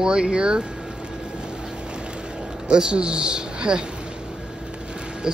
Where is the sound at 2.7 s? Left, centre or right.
Right.